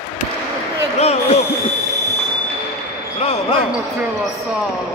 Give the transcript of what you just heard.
Bravo! Bravo, bravo! Ajmo cela sala!